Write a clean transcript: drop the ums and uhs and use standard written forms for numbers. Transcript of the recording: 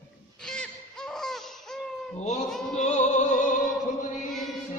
Господу помолимся.